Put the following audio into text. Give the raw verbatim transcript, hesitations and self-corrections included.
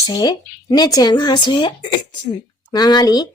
ဆယ်နှစ်ကျန်ငါးဆွဲငါးငါးလီ။